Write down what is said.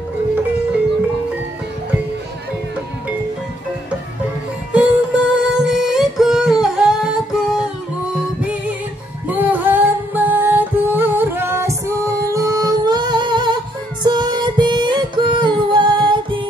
Malikul Hakul Mubin Muhammadur Rasulullah Sadiqul Wadi.